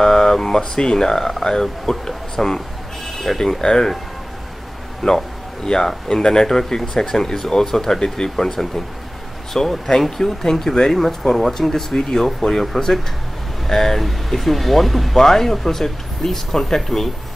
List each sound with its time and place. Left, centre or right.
0.0 s speech: centre
5.0 s speech: centre